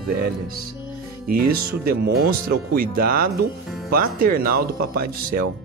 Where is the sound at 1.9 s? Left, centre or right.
Right.